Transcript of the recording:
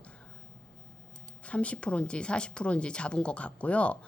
30%인지 40%인지 잡은 것 같고요.